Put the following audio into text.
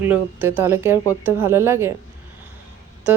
করতে, তাহলে কি আর করতে ভালো লাগে? তো।